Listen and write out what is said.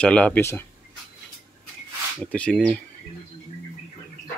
Insyaallah habis lah. Lepas sini.